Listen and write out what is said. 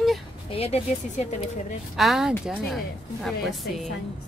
Ella es del 17 de febrero. Ah, ya. Sí, ah, pues sí. 6 años.